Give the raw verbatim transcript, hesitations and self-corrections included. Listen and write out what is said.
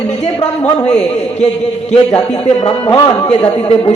নিজে ব্রাহ্মণ হয়ে কে কে জাতিতে ব্রাহ্মণ, কে জাতিতে।